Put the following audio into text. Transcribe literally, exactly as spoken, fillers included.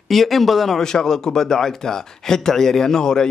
Iyo in badanoo cushaaqda kubadda cagta, xitaa ciyaaryahano hore.